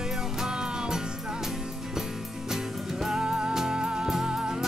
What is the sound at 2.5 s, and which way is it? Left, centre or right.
Music, centre.